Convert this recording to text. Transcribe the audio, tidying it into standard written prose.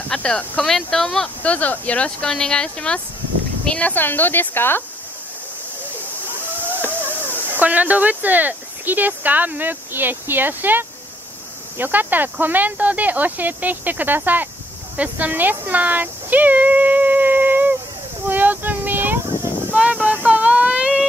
あとコメントもどうぞよろしくお願いします。皆さんどうですか？この動物好きですか？ Mögt ihr Hirsche？よかったらコメントで教えてきてください。Bis zum nächsten Mal. Tschüss. おやすみ。バイバイ。かわいい。